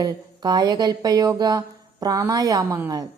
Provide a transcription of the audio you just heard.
കായകൽപ്പയോഗ പ്രാണായാമങ്ങൾ.